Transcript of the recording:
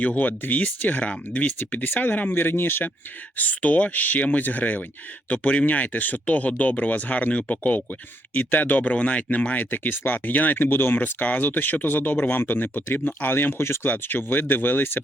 Його 200 грам, 250 грам, вірніше, 100 з чимось гривень. То порівняйте, що того добрива з гарною упаковкою і те добриво навіть не має такий склад. Я навіть не буду вам розказувати, що то за добриво, вам то не потрібно, але я вам хочу сказати, що ви дивилися.